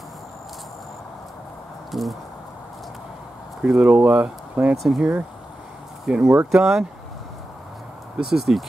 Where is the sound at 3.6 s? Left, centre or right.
Centre.